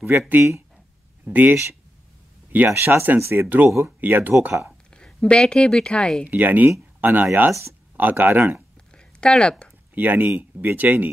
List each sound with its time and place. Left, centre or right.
0.3 s speech: right
2.7 s speech: right
4.9 s speech: centre
6.2 s speech: right
8.9 s a sound: centre
9.9 s speech: right